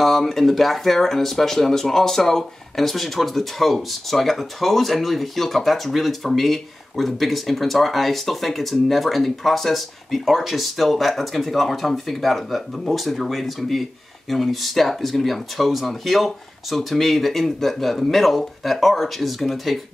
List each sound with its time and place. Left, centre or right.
0.0 s speech: centre